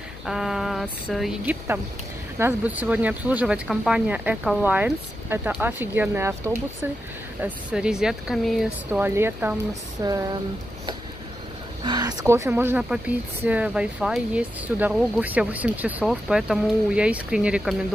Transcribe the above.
С Египтом. Нас будет сегодня обслуживать компания Ecolines. Это офигенные автобусы с розетками, с туалетом, с кофе можно попить, Wi-Fi есть всю дорогу, все 8 часов, поэтому я искренне рекомендую.